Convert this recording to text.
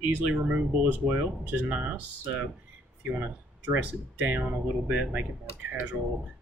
Easily removable as well, which is nice. So if you want to dress it down a little bit, make it more casual,